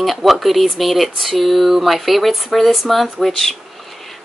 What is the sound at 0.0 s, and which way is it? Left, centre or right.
Speech, centre.